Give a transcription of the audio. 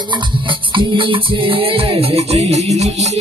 पीछे रह गई।